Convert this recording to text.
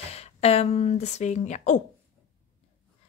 Deswegen, ja. Oh.